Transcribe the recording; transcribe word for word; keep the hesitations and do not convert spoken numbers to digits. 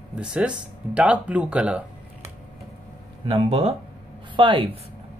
This is dark blue color. Number five.